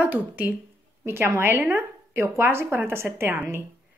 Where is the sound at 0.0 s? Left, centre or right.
Right.